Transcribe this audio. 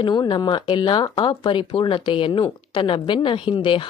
ನಮ್ಮ ಎಲ್ಲಾ ಅಪರಿಪೂರ್ಣತೆಯನ್ನು ತನ್ನ ಬೆನ್ನ ಹಿಂದೆ.